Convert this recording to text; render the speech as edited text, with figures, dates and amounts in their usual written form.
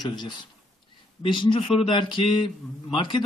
Çözeceğiz. Beşinci soru der ki market